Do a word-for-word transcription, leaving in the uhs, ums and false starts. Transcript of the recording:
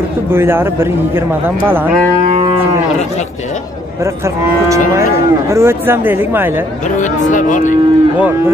Bo'ylari bir yigirmadan baland. Bir qirqda. Bir qirq chiqmaydi. Bir o'ttiz ham deylik, mayli. Bir o'ttizlar bor lekin. Bor.